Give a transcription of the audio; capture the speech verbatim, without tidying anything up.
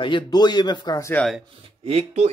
ये दो E M F कहां से आए? एक तो।